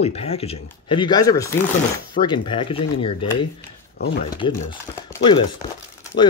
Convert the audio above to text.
Holy packaging. Have you guys ever seen so much friggin' packaging in your day? Oh my goodness. Look at this. Look at